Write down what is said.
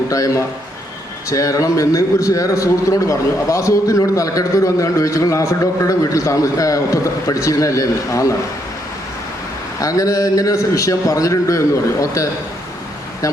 കൂട്ടായ്മ ചേരണം എന്ന് ഒരു വേറെ സുഹൃത്തിനോട് പറഞ്ഞു. അപ്പോൾ ആ സുഹൃത്തിനോട് തലക്കെടുത്തൂർ വന്ന് കണ്ടു ചോദിച്ചു, നാസർ ഡോക്ടറുടെ വീട്ടിൽ ഒപ്പം പഠിച്ചിരുന്നല്ലേ? ആന്നാണ്. അങ്ങനെ എങ്ങനെ വിഷയം പറഞ്ഞിട്ടുണ്ട് എന്ന് പറയും. ഓക്കെ, ഞാൻ.